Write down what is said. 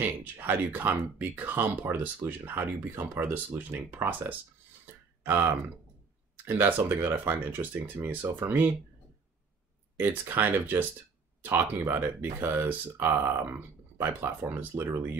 Change? How do you become part of the solution? How do you become part of the solutioning process? And that's something that I find interesting to me. So for me, it's kind of just talking about it because my platform is literally